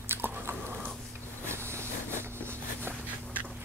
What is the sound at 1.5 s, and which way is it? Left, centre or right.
Vehicle, right.